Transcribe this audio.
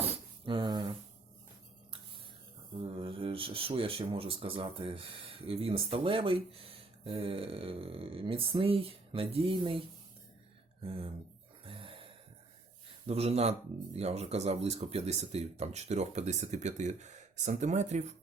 Що я ще можу сказати? Він сталевий, міцний, надійний. Довжина, я вже казав, близько 50, там 4-55 сантиметрів.